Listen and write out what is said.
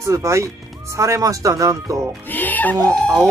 売されました。なんと、この青